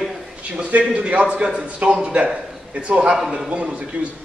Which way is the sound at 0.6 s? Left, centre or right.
Right.